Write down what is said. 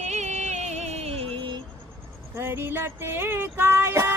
करील ते काय.